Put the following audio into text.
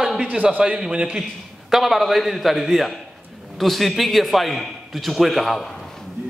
Mbichi sasa hivi, mwenyekiti, kama baraza hili litaridhia, tusipige fine, tuchukue kahawa.